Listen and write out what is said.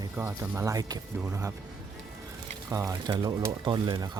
ก็จะมาไล่เก็บดูนะครับ ก็จะโละโละต้นเลยนะครับ